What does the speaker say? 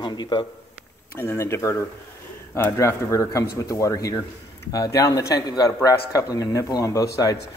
Home Depot. And then the diverter, draft diverter comes with the water heater. Down in the tank, we've got a brass coupling and nipple on both sides.